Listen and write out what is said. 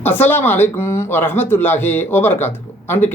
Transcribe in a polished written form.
அஸ்ஸலாமு அலைக்கும் வரஹ்மத்துல்லாஹி வபரகாத்துஹு. அன்பு.